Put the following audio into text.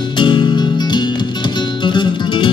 (no speech)